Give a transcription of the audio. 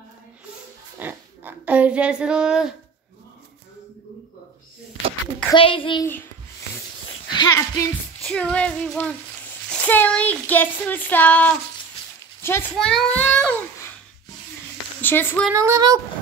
Just a little crazy happens to everyone. Silly gets to a star. Just went a little.